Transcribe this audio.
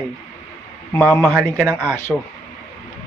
Mamahalin ka ng aso.